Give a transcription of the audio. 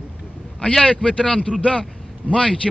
А я, як ветеран труда, маючи